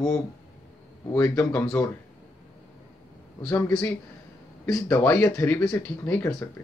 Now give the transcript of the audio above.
वो एकदम कमज़ोर है, उसे हम किसी दवाई या थेरेपी से ठीक नहीं कर सकते।